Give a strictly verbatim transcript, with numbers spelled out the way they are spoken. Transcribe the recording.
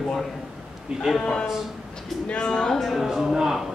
One. The Eight of Hearts. Um, no. It is not.